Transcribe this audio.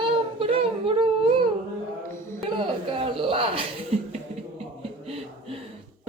അമ്പടോ, അമ്പടോ. കള്ള.